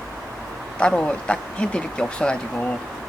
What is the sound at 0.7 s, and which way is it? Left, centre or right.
Speech, centre.